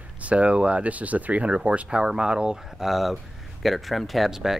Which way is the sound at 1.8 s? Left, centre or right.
Centre.